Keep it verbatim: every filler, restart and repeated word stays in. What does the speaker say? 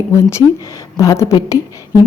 వంచి బాధపెట్టి.